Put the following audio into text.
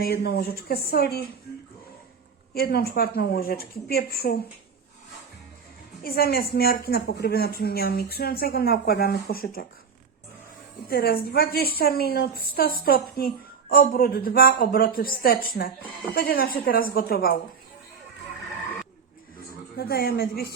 Jedną łyżeczkę soli, 1/4 łyżeczki pieprzu i zamiast miarki na pokrywę naczynia miksującego nakładamy koszyczek. I teraz 20 minut, 100 stopni, obrót 2, obroty wsteczne. Będzie nam się teraz gotowało. Dodajemy 200